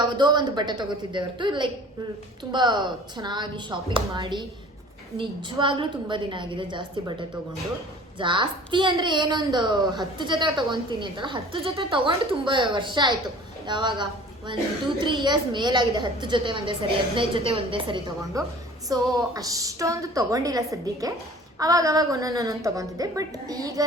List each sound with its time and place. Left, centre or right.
0.2 s a woman's voice: centre